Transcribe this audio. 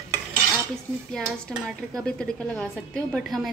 आप इसमें प्याज टमाटर का भी तड़का लगा सकते हो, बट हम